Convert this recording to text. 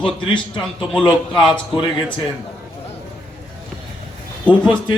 দৃষ্টান্তমূলক কাজ করে গেছেন। উপস্থিত।